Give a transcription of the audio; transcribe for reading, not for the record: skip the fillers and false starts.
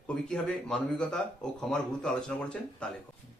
কবি কিভাবে মানবিকতা ও ক্ষমার গুরুত্ব আলোচনা করেছেন তা লেখো।